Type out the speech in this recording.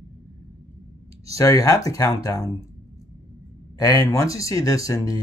So you have the countdown, and once you see this in the